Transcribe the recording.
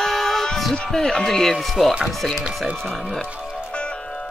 To pay. I'm doing a yoga squat and singing at the same time, look.